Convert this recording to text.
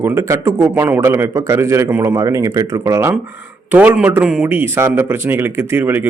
கொண்டு கட்டுக்கோப்பான உடலமைப்பை கருஞ்சீரகம் மூலமாக நீங்கள் பெற்றுக்கொள்ளலாம். தோல் மற்றும் முடி சார்ந்த பிரச்சனைகளுக்கு தீர்வளிக்க.